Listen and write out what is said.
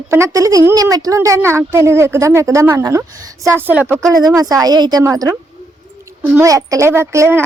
నాకు తెలియదు ఇన్ని మెట్లు ఉంటాయని నాకు తెలియదు. ఎక్కుదాం ఎక్కుదాం అన్నాను. సో అస్సలు ఒప్పుకోలేదు మా సాయి అయితే మాత్రం. అమ్మో ఎక్కలేవు ఎక్కలేవు అని.